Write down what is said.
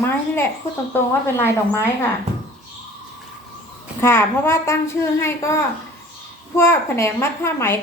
ไม้นี่แหละพูดตรงๆว่าเป็นลายดอกไม้ค่ะ ค่ะ เพราะว่าตั้งชื่อให้ก็ พวกแผนกมัดผ้าไหม